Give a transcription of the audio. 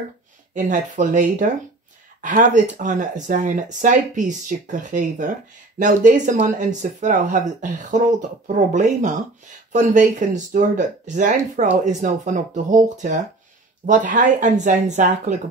In het verleden have het aan zijn sidepiece gegeven. Nou, deze man en zijn vrouw hebben grote problemen vanwege doordat zijn vrouw is nou van op de hoogte wat hij en zijn zakelijke.